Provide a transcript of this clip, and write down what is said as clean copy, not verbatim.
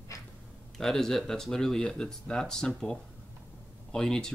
That is it. That's literally it. It's that simple. All you need to